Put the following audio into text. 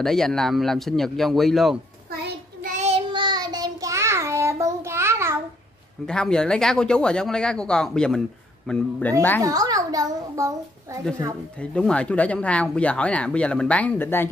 Để dành làm sinh nhật cho Quy luôn. Rồi đem cá rồi bưng cá đâu? Không, giờ lấy cá của chú rồi chứ không lấy cá của con. Bây giờ mình định bán chỗ đâu đừng bưng thì đúng rồi, chú để trong thao. Bây giờ hỏi nè, bây giờ là mình bán định đang.